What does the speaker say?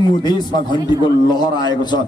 देशमा घन्टीको लहर आएको छ।